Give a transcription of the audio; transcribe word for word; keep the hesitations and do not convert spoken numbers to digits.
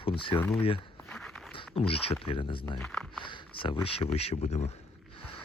Функціонує. Ну, може, чотири, не знаю. Все вище, вище будемо.